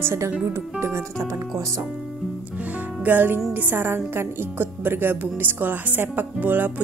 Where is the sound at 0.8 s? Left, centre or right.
Right.